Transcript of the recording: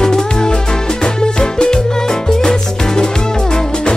Why must it be like this? Why?